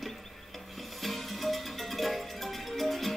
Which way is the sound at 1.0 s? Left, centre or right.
Centre.